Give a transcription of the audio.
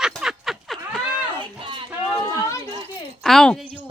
เอา